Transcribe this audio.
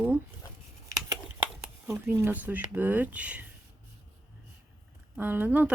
Powinno coś być. Ale no.